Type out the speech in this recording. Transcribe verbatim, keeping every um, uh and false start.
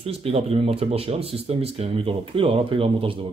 პირდაპირ მიმართებაში არის სისტემისკენ, იმიტომ რომ ტყვირა არაფერი არ მონტაჟდება.